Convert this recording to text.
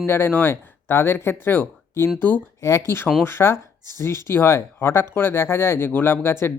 নয়, তাদের ক্ষেত্রেও কিন্তু একই সমস্যা সৃষ্টি হয়। হঠাৎ করে দেখা যায় যে গোলাপ গাছের।